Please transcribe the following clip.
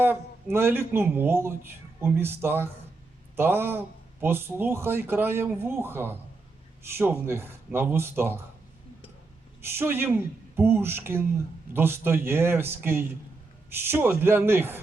На елітну молодь у містах та послухай краєм вуха, що в них на вустах. Що їм Пушкін, Достоєвський, що для них